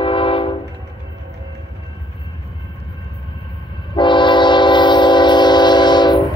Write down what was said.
(no speech)